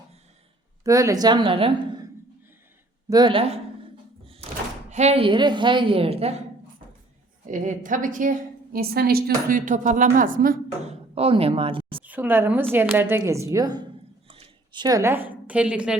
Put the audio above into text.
Böyle canlarım. Böyle her yeri her yerde. Tabii ki insan içtiği suyu toparlamaz mı? Olmuyor maalesef. Sularımız yerlerde geziyor. Şöyle terlikler.